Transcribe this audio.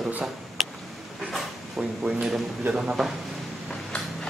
Rusak. Puing-puingnya dan kejatuhan apa?